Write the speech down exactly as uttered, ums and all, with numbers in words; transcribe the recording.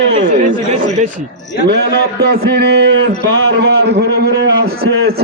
বেশি বেশি বেশি। Man of the series বারবার ঘুরে ঘুরে আসছে।